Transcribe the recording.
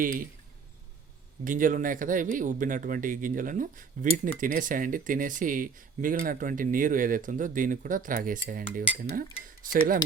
గింజలు ఉన్నాయి కదా, ఇవి ఉబ్బినటువంటి గింజలను వీటిని తినేసేయండి. తినేసి మిగిలినటువంటి నీరు ఏదైతే ఉందో దీన్ని కూడా త్రాగేసేయండి. ఓకేనా? సో ఇలా.